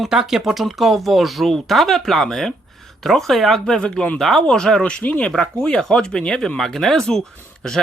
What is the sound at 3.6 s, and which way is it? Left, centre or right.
Speech, centre.